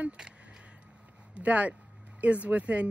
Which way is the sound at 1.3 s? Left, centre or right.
Right.